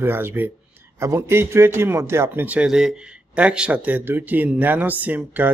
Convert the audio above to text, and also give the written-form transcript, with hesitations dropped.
হয়ে আসবে এবং এই ট্রেটির মধ্যে আপনি চাইলে একসাথে দুইটি ন্যানো সিম কার্ড।